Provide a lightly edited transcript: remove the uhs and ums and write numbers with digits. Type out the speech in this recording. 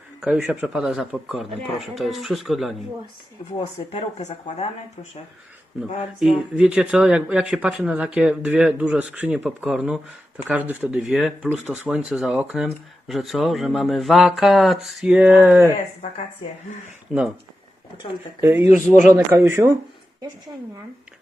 Kajusia przepada za popcornem, proszę, to jest wszystko dla niej. Włosy. Włosy, perukę zakładamy, proszę No. bardzo. I wiecie co, jak się patrzy na takie dwie duże skrzynie popcornu, to każdy wtedy wie, plus to słońce za oknem, że co, że mamy wakacje. Jest, wakacje. No. Początek. Już złożone, Kajusiu? Jeszcze nie.